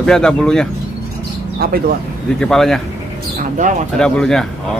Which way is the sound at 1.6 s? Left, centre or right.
Right.